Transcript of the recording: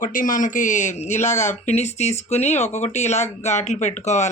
ఒకటి మనకి ఇలాగ ఫినిష్ తీసుకుని ఒక్కొక్కటి ఇలా ఘాట్లు పెట్టుకోవాలి.